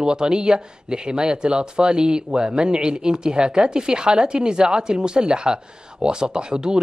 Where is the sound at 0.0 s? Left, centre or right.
Right.